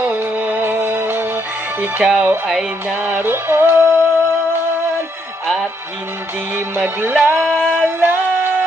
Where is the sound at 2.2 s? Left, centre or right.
Right.